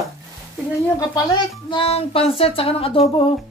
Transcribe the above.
Tingnan niyo yung kapalit ng pansit saka ng adobo.